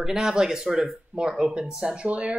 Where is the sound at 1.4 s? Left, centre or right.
Centre.